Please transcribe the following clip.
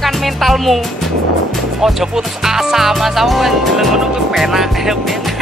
Kan mentalmu. Ojo putus asa, Mas, aku kan ndeleng ngono kuwi penak, penak.